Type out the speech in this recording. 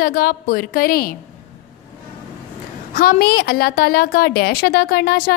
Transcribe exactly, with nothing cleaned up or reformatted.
जगह पुर करें। हमें अल्लाह ताला का डैश अदा करना चाहिए।